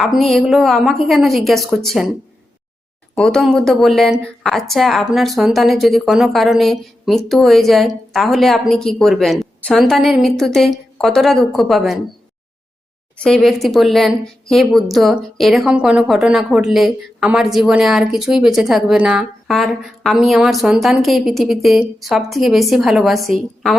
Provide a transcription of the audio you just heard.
আপনি এগুলো আমাকে কেন জিজ্ঞাসা করছেন? গৌতম বুদ্ধ বললেন, আচ্ছা, আপনার সন্তানের যদি কোনো কারণে মৃত্যু হয়ে যায় তাহলে আপনি কি করবেন? সন্তানের মৃত্যুতে কতটা দুঃখ পাবেন? সেই ব্যক্তি বললেন, হে বুদ্ধ, এরকম কোনো ঘটনা ঘটলে আমার জীবনে আর কিছুই বেঁচে থাকবে না, আর আমি আমার সন্তানকেই পৃথিবীতে সবথেকে বেশি ভালোবাসি।